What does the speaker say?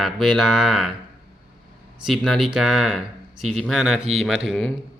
เวลา 10 นาฬิกา 45 นาทีมาถึง